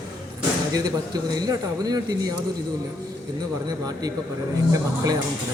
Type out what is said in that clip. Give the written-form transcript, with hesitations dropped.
സാഹചര്യത്തിൽ പറ്റുമെന്ന് ഇല്ല കേട്ടോ, അവനുമായിട്ട് ഇനി യാതൊരു ഇതുമില്ല എന്ന് പറഞ്ഞ പാർട്ടി ഇപ്പോൾ പറയുന്നത് എന്റെ മക്കളെ അവൻ.